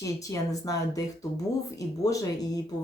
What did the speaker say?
Чи я не знаю, де хто був, і Боже, і.